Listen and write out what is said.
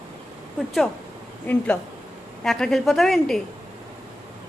కూర్చో ఇంట్లో. ఎక్కడికి వెళ్ళిపోతావేంటి?